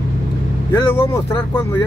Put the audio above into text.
Yo les voy a mostrar cuando ya